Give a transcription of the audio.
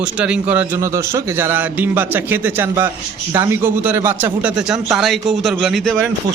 Postering করার জন্য দর্শক, যারা ডিম বাচ্চা খেতে চান বা দামি কবুতরে বাচ্চা ফুটাতে চান, তারা এই কবুতরগুলো নিতে পারেন।